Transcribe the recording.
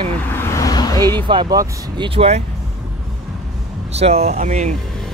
85 bucks each way. So, I mean,